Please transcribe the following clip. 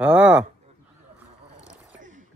ହଁ।